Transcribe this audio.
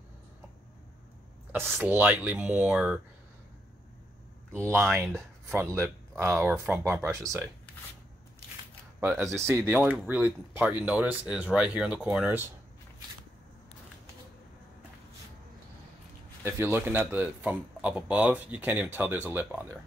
A slightly more lined front lip, or front bumper, I should say. But as you see, the only really part you notice is right here in the corners. If you're looking at the from up above, you can't even tell there's a lip on there.